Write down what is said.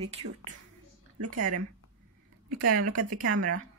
Cute. Look at him. Look at him. Look at the camera.